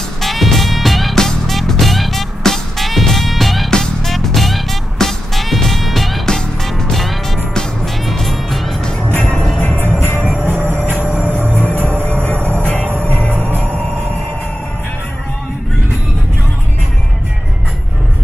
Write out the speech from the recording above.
(no speech)